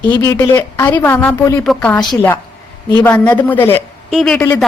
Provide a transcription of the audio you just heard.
ഈ വീട്ടില് അരി വാങ്ങാൻ പോലും ഇപ്പൊ കാശില്ല. നീ വന്നത് മുതല് ഈ വീട്ടില്.